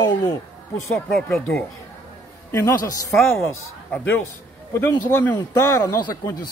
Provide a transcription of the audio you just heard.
Paulo por sua própria dor. Em nossas falas a Deus, podemos lamentar a nossa condição.